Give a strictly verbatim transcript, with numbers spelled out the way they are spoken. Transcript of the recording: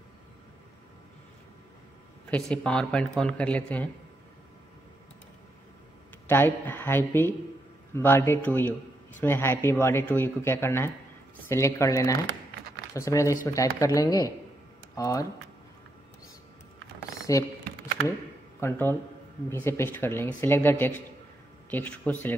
फिर से power point को ऑन कर लेते हैं। Type happy birthday to you, इसमें happy birthday to you को क्या करना है, सिलेक्ट कर लेना है। सबसे पहले तो इसमें टाइप कर लेंगे और सेव इसमें कंट्रोल we से पेस्ट कर लेंगे। Select the text, text को सिलेक्ट।